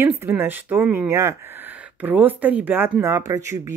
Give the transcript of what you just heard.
Единственное, что меня просто, ребят, напрочь убило.